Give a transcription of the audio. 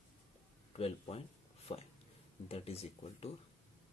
12.5, that is equal to.